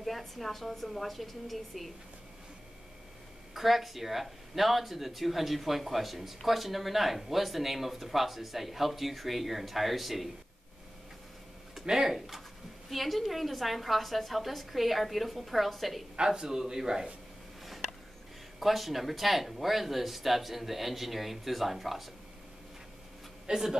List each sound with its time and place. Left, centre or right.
0.0 s speech: centre
3.5 s speech: centre
11.9 s a man's voice: centre
16.2 s a man's voice: centre
18.6 s speech: centre
23.4 s a man's voice: centre